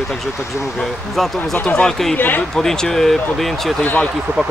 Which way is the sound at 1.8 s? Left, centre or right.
Centre.